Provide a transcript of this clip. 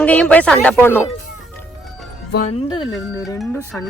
அங்கேயும் போய் சண்டை போடணும். வந்ததுல இருந்து ரெண்டும் சண்டை.